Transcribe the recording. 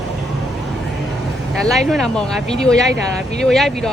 ဒါ live လွှင့်တာမဟုတ်ငါဗီဒီယိုရိုက်ထားတာဗီဒီယိုရိုက်ပြီးတော့။